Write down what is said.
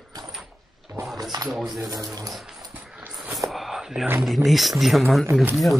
Boah, das sieht auch sehr geil aus. Boah, wir haben die nächsten Diamanten gefunden.